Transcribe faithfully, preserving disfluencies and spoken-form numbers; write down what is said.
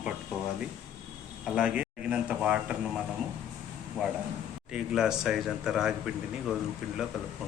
పట్టుకోవాలి. అలాగే తగినంత వాటర్ను మనము వాడాలి. Tea glass size అంత రాగి పిండిని గోధుమ పిండిలో కలుపుకుంటాం.